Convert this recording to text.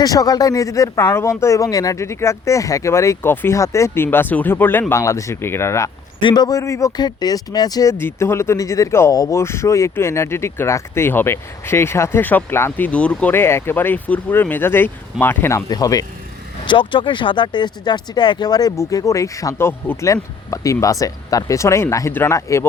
সকালটায় নিজেদের প্রাণবন্ত এবং এনার্জেটিক রাখতে একেবারেই কফি হাতে টিম বাসে উঠে পড়লেন বাংলাদেশের ক্রিকেটাররা। জিম্বাবুয়ের বিপক্ষে টেস্ট ম্যাচে জিততে হলে তো নিজেদেরকে অবশ্যই একটু এনার্জেটিক রাখতেই হবে, সেই সাথে সব ক্লান্তি দূর করে একেবারেই ফুরফুরে মেজাজেই মাঠে নামতে হবে। চকচকে সাদা টেস্ট জার্সিটা একেবারে বুকে করেই শান্ত উঠলেন টিম বাসে। তার পেছনেই নাহিদ রানা এবং